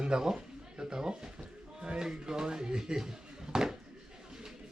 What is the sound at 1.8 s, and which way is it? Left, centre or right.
Speech, right.